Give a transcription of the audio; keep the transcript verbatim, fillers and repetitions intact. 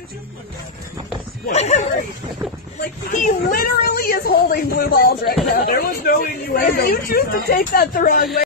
What? Sorry. Like, he literally is holding blue balls right now. There was no innuendo. If you choose to take that the wrong way.